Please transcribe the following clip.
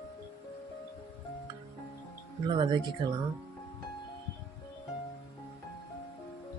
நல்லா வதக்கிக்கலாம்.